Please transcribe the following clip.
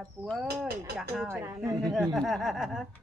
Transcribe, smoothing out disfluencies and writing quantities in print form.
ពូអើយចាស់ហើយ។